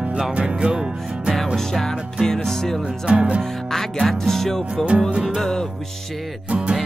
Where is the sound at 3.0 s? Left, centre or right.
Right.